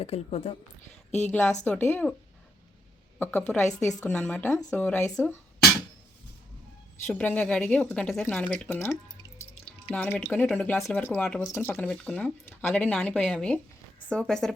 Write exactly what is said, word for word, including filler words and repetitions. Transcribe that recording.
వెళ్ళిపోదాం. ఈ గ్లాస్ తోటి ఒక కప్పు రైస్ తీసుకున్నాను అనమాట. సో రైసు శుభ్రంగా కడిగి ఒక గంట సేపు నానబెట్టుకున్నా. నానబెట్టుకొని రెండు గ్లాసుల వరకు వాటర్ పోసుకొని పక్కన పెట్టుకున్నా. ఆల్రెడీ నానిపోయావి. సో పెసర.